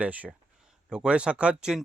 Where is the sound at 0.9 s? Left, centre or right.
Right.